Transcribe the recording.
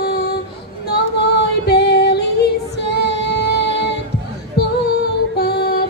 Novoj beli svet, ljubav.